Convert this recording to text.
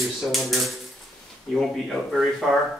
Your cylinder, you won't be out very far.